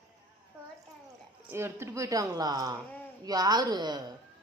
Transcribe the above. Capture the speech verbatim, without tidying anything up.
போட்டாங்க. எடுத்துட்டு போயிட்டாங்களா? யாரு?